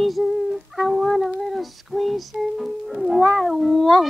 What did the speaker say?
I want a little squeezing. Why won't